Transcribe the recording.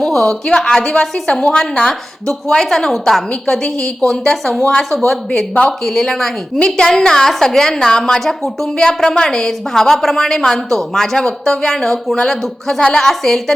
समूह किंवा आदिवासी समूहांना दुखवायचा नव्हता. मी कधीही कोणत्या समूहासोबत भेदभाव केलेला नाही. मी त्यांना सगळ्यांना माझ्या कुटुंबियाप्रमाणेच, भावाप्रमाणे मानतो. माझ्या वक्तव्यानं कुणाला दुःख झालं असेल तर